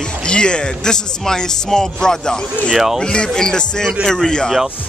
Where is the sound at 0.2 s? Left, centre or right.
Centre.